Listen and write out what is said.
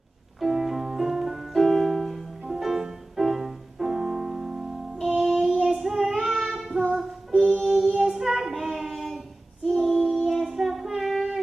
A is for apple, B is for bed, C is for crown.